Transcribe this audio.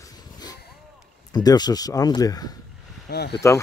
Де ж Англия? И там.